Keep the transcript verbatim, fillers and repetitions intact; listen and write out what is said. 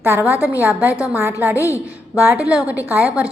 తర్వాత మీ అబ్బాయితో మాట్లాడి వాటిలో ఒకటి ఖాయపరచు.